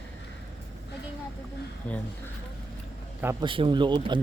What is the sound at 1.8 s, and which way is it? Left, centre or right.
Speech, centre.